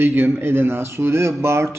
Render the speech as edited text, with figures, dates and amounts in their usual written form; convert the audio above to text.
Begüm, Elena, Sude ve Bartu.